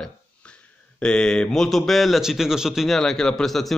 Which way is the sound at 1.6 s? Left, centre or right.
Centre.